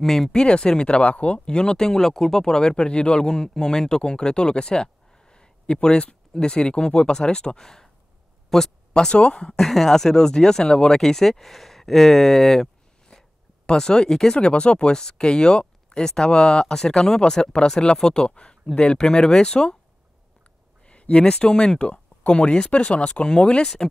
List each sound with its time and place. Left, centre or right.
0.0 s speech: centre
0.3 s speech: left
1.4 s speech: left; by 8.7 s centre
8.9 s speech: left
9.6 s speech: centre
13.1 s a sound: centre
13.7 s speech: centre
20.8 s speech: left